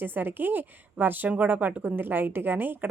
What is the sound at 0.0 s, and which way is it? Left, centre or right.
A woman's voice, right.